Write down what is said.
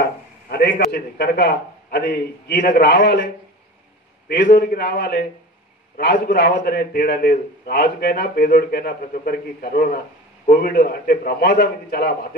అనేక వచ్చింది. కనుక అది ఈయనకు రావాలి, పేదోనికి రావాలి, రాజుకు రావద్దనే తేడా లేదు. రాజుకైనా పేదోడికైనా ప్రతి ఒక్కరికి కరోనా కోవిడ్ అంటే ప్రమాదం. ఇది చాలా అతి.